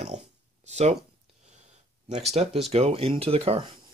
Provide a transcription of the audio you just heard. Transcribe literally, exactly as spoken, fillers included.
So next step is go into the car.